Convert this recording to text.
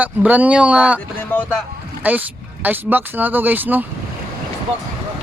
Brand new nga ice box na to, guys, no.